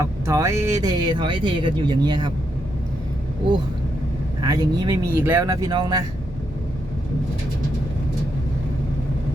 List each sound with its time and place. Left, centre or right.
0.0 s speech: centre
4.4 s speech: centre